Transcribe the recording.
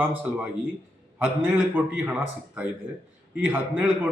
ಸಲುವಾಗಿ 17 ಕೋಟಿ ಹಣ ಸಿಗ್ತಾ ಇದೆ. ಈ 17 ಕೋಟಿ.